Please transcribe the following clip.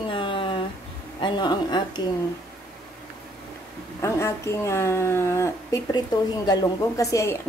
Ano ang aking piprituhin galunggong kasi.